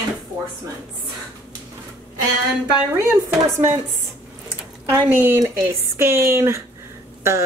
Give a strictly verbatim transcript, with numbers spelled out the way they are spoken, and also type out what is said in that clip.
Reinforcements. And by reinforcements, I mean a skein of